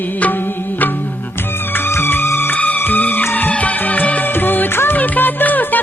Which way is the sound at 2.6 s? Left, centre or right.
Left.